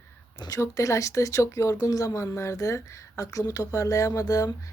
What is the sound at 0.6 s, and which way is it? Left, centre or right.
Speech, left.